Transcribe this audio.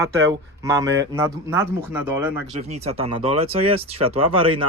Świateł, mamy nadmuch na dole, nagrzewnica ta na dole, co jest, światło awaryjne.